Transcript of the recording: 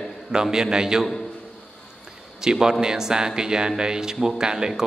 ដ៏មានអាយុ ជាបុត្រនាងសាគយានីឈ្មោះកាលិក